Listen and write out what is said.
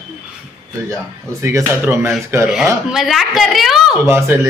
तो जा उसी के साथ रोमांस करो। हाँ? मजाक कर रहे हो? सुबह से।